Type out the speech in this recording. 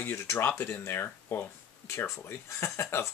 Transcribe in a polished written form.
You to drop it in there, well, carefully, of